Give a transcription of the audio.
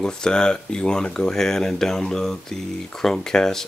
With that, you want to go ahead and download the Chromecast